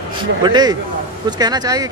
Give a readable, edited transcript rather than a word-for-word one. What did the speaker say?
बुड्ढी कुछ कहना चाहेगी?